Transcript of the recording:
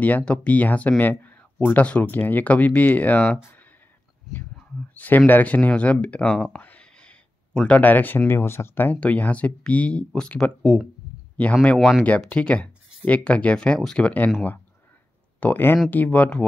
दिया तो P यहाँ से मैं उल्टा शुरू किया। ये कभी भी सेम डायरेक्शन नहीं हो सकता, उल्टा डायरेक्शन भी हो सकता है। तो यहाँ से P उसके बाद O, यहाँ में 1 गैप, ठीक है, एक का गैप है, उसके बाद N हुआ। तो N की बाद।